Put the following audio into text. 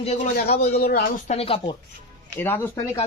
যেগুলো দেখাবো এগুলো রাজস্থানি কাপড়। এই রাজস্থানি।